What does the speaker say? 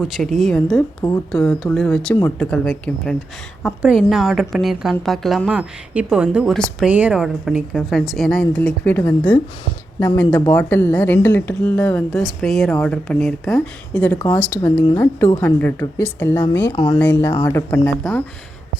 பூச்செடி வந்து பூ துளிர் வச்சு மொட்டுக்கள் வைக்கும் ஃப்ரெண்ட்ஸ். அப்புறம் என்ன ஆர்டர் பண்ணியிருக்கான்னு பார்க்கலாமா? இப்போ வந்து ஒரு ஸ்ப்ரேயர் ஆர்டர் பண்ணியிருக்கேன் ஃப்ரெண்ட்ஸ். ஏன்னா இந்த லிக்விட் வந்து நம்ம இந்த பாட்டிலில் 2 லிட்டரில் வந்து ஸ்ப்ரேயர் ஆர்டர் பண்ணியிருக்கேன். இதோட காஸ்ட் வந்திங்கன்னா 200 ருபீஸ். எல்லாமே ஆன்லைனில் ஆர்டர் பண்ணது தான்.